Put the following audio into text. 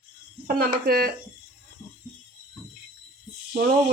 അപ്പം നമുക്ക് മുളക്.